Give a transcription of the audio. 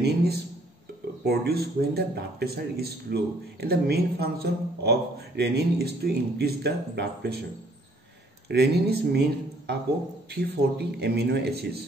Renin is produced when the blood pressure is low, and the main function of renin is to increase the blood pressure. Renin is made up of 340 amino acids.